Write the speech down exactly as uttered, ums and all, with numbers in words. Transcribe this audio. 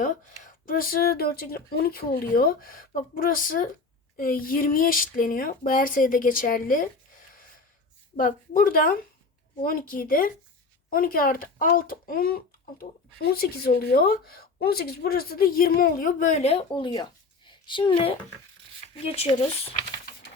Burası dört, sekiz, on iki oluyor. Bak burası e, yirmiye eşitleniyor. Bu her sayıda geçerli. Bak buradan bu on iki idi. on iki artı altı on, altı, on sekiz oluyor. on sekiz burası da yirmi oluyor. Böyle oluyor. Şimdi geçiyoruz.